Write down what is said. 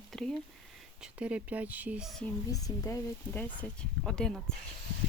3, 4, 5, 6, 7, 8, 9, 10, 11.